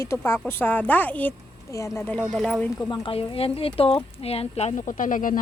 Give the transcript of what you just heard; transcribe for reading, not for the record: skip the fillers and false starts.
Dito pa ako sa Dait. Ayan, dadalaw-dalawin ko man kayo. And ito, ayan, plano ko talaga na.